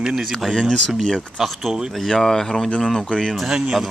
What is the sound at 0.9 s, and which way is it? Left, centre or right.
Speech, centre.